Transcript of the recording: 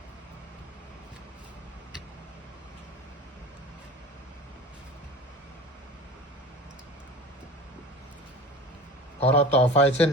พอเราต่อไฟเส้น